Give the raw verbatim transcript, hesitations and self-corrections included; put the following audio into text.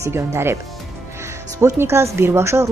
Göndərib. Sputnik Az birbaşa.